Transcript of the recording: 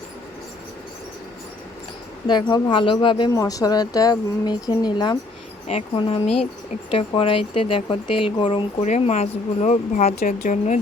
দেখো ভালোভাবে মশলাটা মেখে নিলাম। এখন আমি একটা কড়াইতে দেখো তেল গরম করে মাছগুলো ভাজার জন্য।